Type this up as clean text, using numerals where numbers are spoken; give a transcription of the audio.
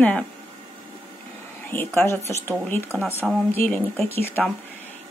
И кажется, что улитка на самом деле никаких там